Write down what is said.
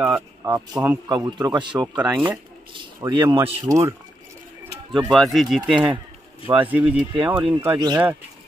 आपको हम कबूतरों का शौक कराएंगे और ये मशहूर जो बाजी जीते हैं, बाजी भी जीते हैं और इनका जो है।